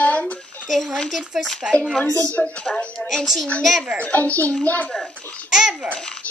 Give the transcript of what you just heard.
They hunted for spiders. And she never, ever.